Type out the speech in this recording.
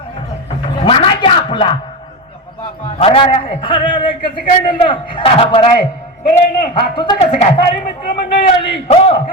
म्हणा की आपला. अरे अरे अरे. अरे अरे, कसं काय नंदा? हा, बरं आहे. बरं आहे ना? हा, तुझं कसं काय? सारी मित्रमंडळी आली. हो.